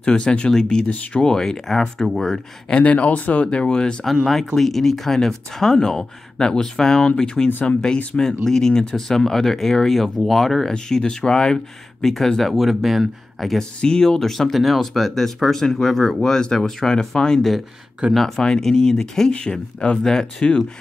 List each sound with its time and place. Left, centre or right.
0.0 s speech: left
2.7 s speech: left
4.0 s speech: centre
10.7 s speech: centre
12.1 s speech: centre
13.6 s speech: centre
19.3 s speech: left
20.0 s speech: centre
20.3 s speech: left